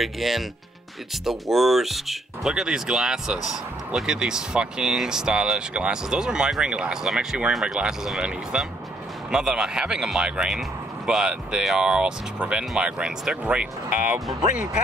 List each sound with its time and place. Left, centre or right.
0.0 s speech: centre